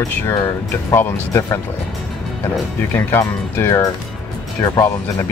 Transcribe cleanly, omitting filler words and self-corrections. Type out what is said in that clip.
Your problems differently. You can come to your problems in a